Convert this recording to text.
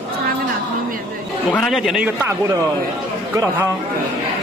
哈根达斯汤面，对。我看他家点了一个大锅的疙瘩汤。